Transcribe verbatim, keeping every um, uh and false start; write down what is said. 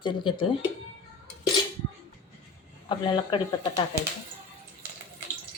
तेल घेतले. आपल्याला कढीपत्ता टाकायचा.